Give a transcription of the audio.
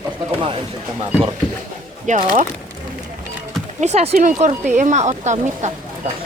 Ostanko mä ensin tämä kortti? Joo. Missä sinun kortti? En mä ottaa mitään.